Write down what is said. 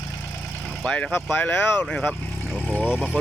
ไปนะครับไปแล้วนี่ครับโอ้โหบางคน